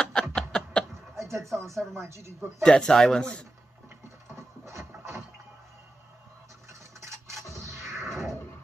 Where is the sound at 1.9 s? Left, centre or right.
Right.